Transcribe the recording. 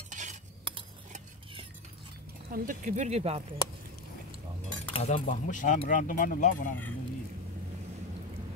Fındık gübür gibi abi. Vallahi adam bakmış. Hem randımanı la buranın bunu iyi.